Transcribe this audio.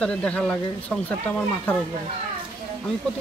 দেখা লাগে, সংসারটা আমার মাথার উপরে। আমি প্রতি।